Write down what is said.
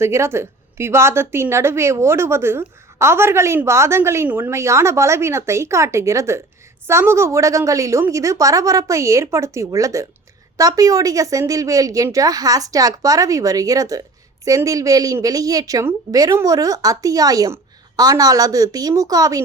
விவாதத்தின் நடுவே ஓடுவது அவர்களின் வாதங்களின் உண்மையான பலவீனத்தை காட்டுகிறது. சமூக ஊடகங்களிலும் இது பரபரப்பை ஏற்படுத்தியுள்ளது. தப்பியோடிய செந்தில்வேல் என்ற ஹேஷ்டேக் பரவி வருகிறது. செந்தில்வேலின் வெளியேற்றம் வெறும் ஒரு அத்தியாயம், ஆனால் அது திமுகவின்.